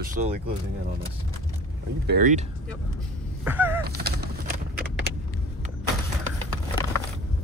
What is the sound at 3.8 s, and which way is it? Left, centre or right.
Bird, right.